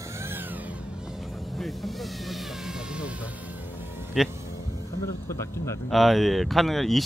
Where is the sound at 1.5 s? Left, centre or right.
Centre.